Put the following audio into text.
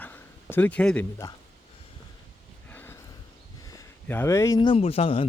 저렇게 해야 됩니다. 야외에 있는 불상은.